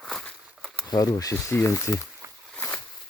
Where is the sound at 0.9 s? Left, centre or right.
Left.